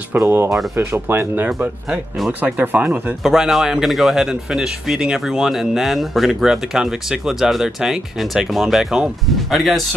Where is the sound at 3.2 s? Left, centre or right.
Centre.